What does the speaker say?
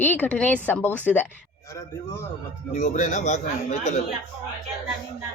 ಈ ಘಟನೆ ಸಂಭವಿಸಿದೆ. ನೀವೊಬ್ರೇನಾ ವೆಹಿಕಲಲ್ಲಿ?